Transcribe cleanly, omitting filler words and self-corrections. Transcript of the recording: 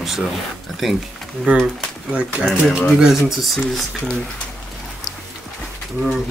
So I think, Bro, like, I think you guys need to see this card. Bro.